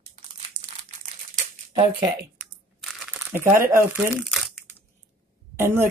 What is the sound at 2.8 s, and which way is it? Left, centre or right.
Crumpling, centre.